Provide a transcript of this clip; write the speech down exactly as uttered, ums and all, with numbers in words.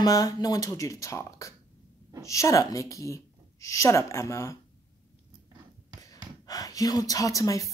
Emma, no one told you to talk. Shut up, Nikki. Shut up, Emma. You don't talk to my